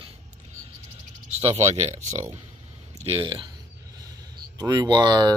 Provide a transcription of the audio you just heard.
Stuff like that. So, yeah. 3-wire.